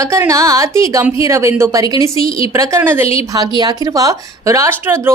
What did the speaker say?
ಪ್ರಕರಣ ಅತಿ ಗಂಭೀರವೆಂದು ಪರಿಗಣಿಸಿ ಈ ಪ್ರಕರಣದಲ್ಲಿ ಭಾಗಿಯಾಗಿರುವ ರಾಷ್ಟ್ರದ್ರೋಹ.